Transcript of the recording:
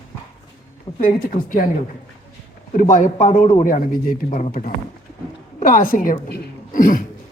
പ്രത്യേകിച്ച് ക്രിസ്ത്യാനികൾക്ക് ഒരു ഭയപ്പാടോടുകൂടിയാണ് BJP ഭരണത്തെ കാണുന്നത്. ഒരു ആശങ്കയുണ്ട്.